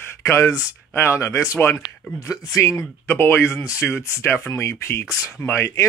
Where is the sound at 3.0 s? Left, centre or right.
Left.